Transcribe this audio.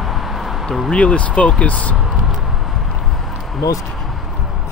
The realest focus, the most